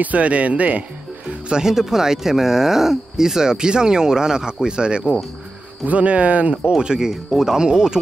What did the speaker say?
있어야 되는데 우선 핸드폰 아이템은 있어요. 비상용으로 하나 갖고 있어야 되고, 우선은 오, 저기, 오, 나무, 오,